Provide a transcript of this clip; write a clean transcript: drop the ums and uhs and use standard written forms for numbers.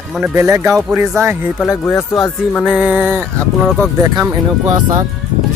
মানে বেলেগ গাঁও পৰি যায়, সেইফালে গৈ আছোঁ। আজি মানে আপোনালোকক দেখাম এনেকুৱা চাওক।